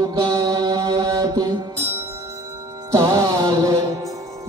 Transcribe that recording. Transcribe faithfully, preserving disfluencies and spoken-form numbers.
गाते ताल.